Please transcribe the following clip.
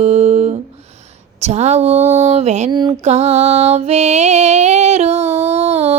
చావు వెన్కావేరు.